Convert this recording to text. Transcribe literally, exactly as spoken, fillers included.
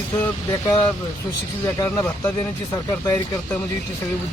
इथं बेकार सुशिक्षित बेकारांना भत्ता देण्याची सरकार तयारी करतं, म्हणजे इथली सगळी.